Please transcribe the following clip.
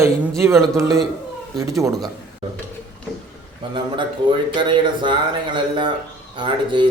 ഇഞ്ചി വെളുത്തുള്ളി ഇടിച്ചു കൊടുക്കാം. അപ്പം നമ്മുടെ കോഴിക്കറിയുടെ സാധനങ്ങളെല്ലാം ആഡ് ചെയ്ത്.